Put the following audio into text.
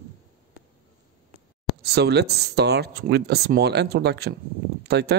So let's start with a small introduction.